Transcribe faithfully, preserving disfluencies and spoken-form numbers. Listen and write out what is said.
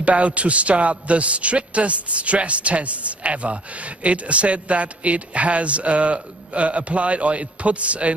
About to start the strictest stress tests ever. It said that it has uh, uh, applied or it puts in.